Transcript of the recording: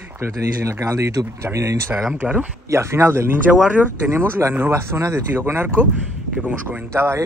Que lo tenéis en el canal de YouTube, también en Instagram, claro. Y al final del Ninja Warrior tenemos la nueva zona de tiro con arco, que como os comentaba.